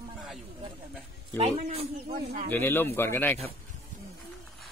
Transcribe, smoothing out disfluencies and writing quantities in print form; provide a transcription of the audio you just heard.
อยู่ ไปมานั่งที่ก้นค่ะ อยู่ในร่มก่อนก็ได้ครับ